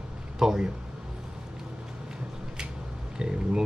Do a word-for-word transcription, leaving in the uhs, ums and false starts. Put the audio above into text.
Thorium. Okay, remove.